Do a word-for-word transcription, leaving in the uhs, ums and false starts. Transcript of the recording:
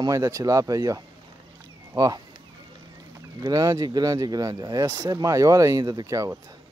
Tamanho da tilápia aí, ó. Ó. Grande, grande, grande. Essa é maior ainda do que a outra.